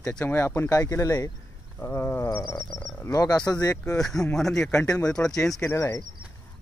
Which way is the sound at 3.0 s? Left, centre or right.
Left.